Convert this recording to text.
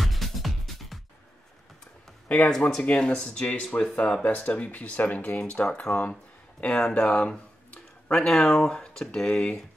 Hey guys, once again, this is Jace with bestwp7games.com, and right now, today,